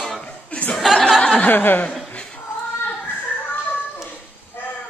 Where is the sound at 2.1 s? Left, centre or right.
Left.